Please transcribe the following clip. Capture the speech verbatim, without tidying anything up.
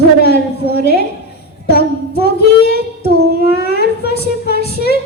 ঘোরার পরে টকবগিয়ে তোমার পাশে পাশে।